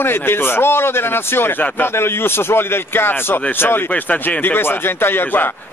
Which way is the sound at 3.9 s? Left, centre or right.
Left.